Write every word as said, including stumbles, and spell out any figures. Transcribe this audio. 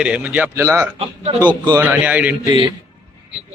म्हणजे आपल्याला टोकन आणि आयडेंटिटी.